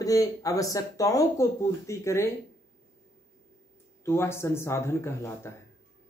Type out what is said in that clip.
अपने आवश्यकताओं को पूर्ति करे तो वह संसाधन कहलाता है।